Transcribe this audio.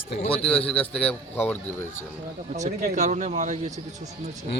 প্রতিবেশীর কাছ থেকে খবর দিয়ে পেয়েছি আমরা। আচ্ছা, কি কারণে মারা গিয়েছে কিছু শুনেছেন?